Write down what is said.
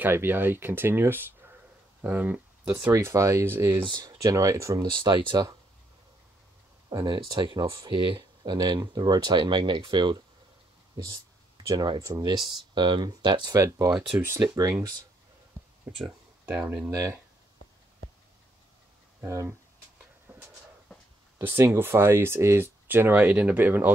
kVA continuous. The three phase is generated from the stator, and then it's taken off here, and then the rotating magnetic field is generated from this. That's fed by two slip rings, which are down in there. The single phase is generated in a bit of an odd